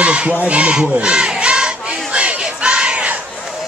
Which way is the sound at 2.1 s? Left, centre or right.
Right.